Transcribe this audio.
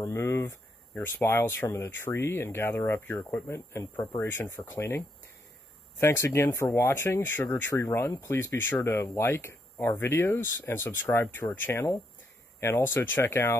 Remove your spiles from the tree and gather up your equipment in preparation for cleaning. Thanks again for watching Sugartree Run. Please be sure to like our videos and subscribe to our channel, and also check out